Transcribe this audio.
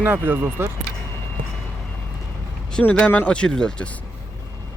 Ne yapacağız dostlar? Şimdi de hemen açıyı düzelteceğiz.